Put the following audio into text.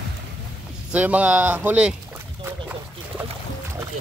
So yung mga huli.